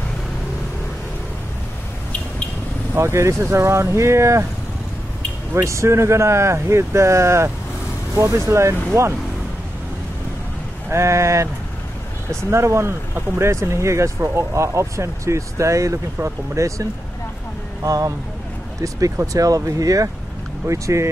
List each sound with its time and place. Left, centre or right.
2.9 s speech: right
5.5 s speech: right
10.9 s speech: right
12.4 s speech: right
17.8 s speech: right
20.6 s speech: right